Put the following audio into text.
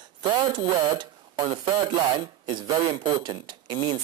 Third word on the third line is very important. It means